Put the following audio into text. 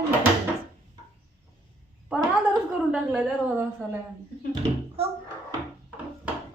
पर अंधारच करून टाकलाय दरवाजा असा.